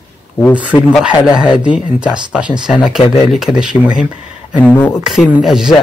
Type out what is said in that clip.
وفي المرحلة هذه نتاع 16 سنة كذلك، هذا شيء مهم، أنه كثير من أجزاء.